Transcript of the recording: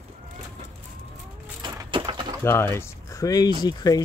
Guys, crazy, crazy.